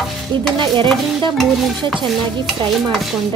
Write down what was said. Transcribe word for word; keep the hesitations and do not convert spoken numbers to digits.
ಇದನ್ನು ಎರಡರಿಂದ ಮೂರು ನಿಮಿಷ ಚೆನ್ನಾಗಿ ಫ್ರೈ ಮಾಡಿಕೊಂಡ್ರೆ.